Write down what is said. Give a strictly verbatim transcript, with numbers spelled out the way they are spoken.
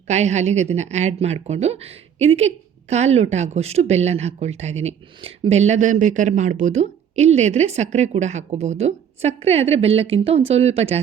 ಕಾಯಿ ಹಾಲಿಗೆ ಅದನ್ನು ಆ್ಯಡ್ ಮಾಡಿಕೊಂಡು ಇದಕ್ಕೆ ಕಾಲು ಲೋಟ ಆಗುವಷ್ಟು ಬೆಲ್ಲನ ಹಾಕ್ಕೊಳ್ತಾ ಇದ್ದೀನಿ. ಬೆಲ್ಲದ ಬೇಕಾದ್ರೆ ಮಾಡ್ಬೋದು, ಇಲ್ಲದೇ ಇದ್ದರೆ ಸಕ್ಕರೆ ಕೂಡ ಹಾಕ್ಕೋಬೋದು. ಸಕ್ಕರೆ ಆದರೆ ಬೆಲ್ಲಕ್ಕಿಂತ ಒಂದು ಸ್ವಲ್ಪ ಜಾಸ್ತಿ.